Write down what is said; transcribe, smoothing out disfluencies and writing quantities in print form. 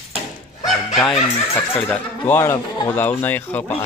دا یې خرڅ کړې ده. دواړه غداونه یې ښه په.